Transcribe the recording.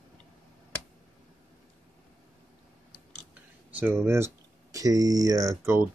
So there's K Gold.